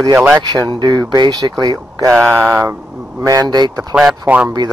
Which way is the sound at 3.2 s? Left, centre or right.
Right.